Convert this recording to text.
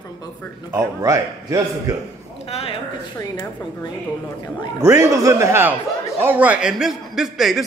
From Beaufort, North Carolina. All right, Jessica. Hi, I'm Katrina from Greenville, North Carolina. Greenville's in the house. All right, and this